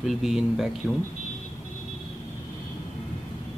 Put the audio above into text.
Will be in vacuum.